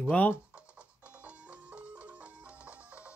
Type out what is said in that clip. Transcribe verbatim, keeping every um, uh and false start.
Well.